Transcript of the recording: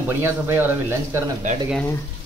बढ़िया सब है और अभी लंच करने बैठ गए हैं।